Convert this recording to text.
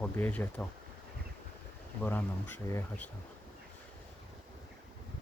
Obiedzie to, bo rano muszę jechać tam.